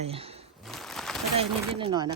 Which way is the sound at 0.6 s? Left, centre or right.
Centre.